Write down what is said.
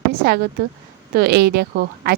স্বাগত। তো এই দেখো, আজ।